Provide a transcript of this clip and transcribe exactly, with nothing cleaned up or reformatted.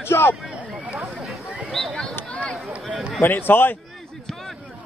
Job. When it's high.